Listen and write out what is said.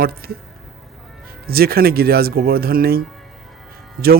মর্তে যেখানে গিরিরাজ গোবর্ধন নেই।